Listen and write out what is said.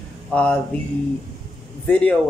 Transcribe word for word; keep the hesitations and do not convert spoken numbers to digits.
Uh, the video.